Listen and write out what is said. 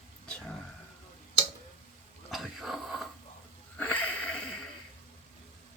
자, 아이고.